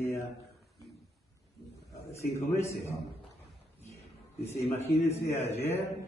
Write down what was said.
Tenía 5 meses. Dice, imagínense ayer.